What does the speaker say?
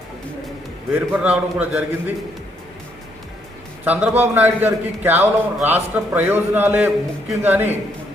వేరుపడి రావడం కూడా జరిగింది. చంద్రబాబు నాయుడు గారికి కేవలం రాష్ట్ర ప్రయోజనాలే ముఖ్యం కానీ.